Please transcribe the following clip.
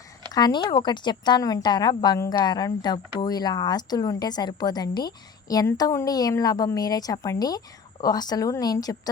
కానీ ఒకటి చెప్తాను వింటారా? బంగారం, డబ్బు ఇలా ఆస్తులు ఉంటే సరిపోదండి. ఎంత ఉండి ఏం లాభం మీరే చెప్పండి. అసలు నేను చెప్తా.